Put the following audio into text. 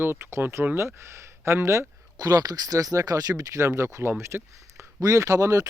Kontrolüne hem de kuraklık stresine karşı bitkilerimize kullanmıştık. Bu yıl taban.